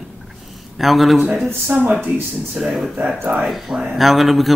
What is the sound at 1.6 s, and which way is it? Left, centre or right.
Speech, right.